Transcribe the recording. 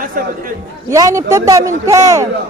يعني بتبدأ من كام؟